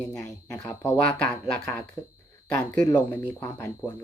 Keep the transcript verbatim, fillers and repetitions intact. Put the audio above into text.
ยังไงนะครับ เพราะว่าการราคา การขึ้นลงมันมีความผันผวน